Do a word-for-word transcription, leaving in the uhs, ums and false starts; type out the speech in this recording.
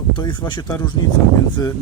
To jest właśnie ta różnica między